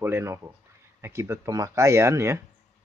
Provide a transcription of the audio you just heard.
Lenovo. Akibat pemakaian ya.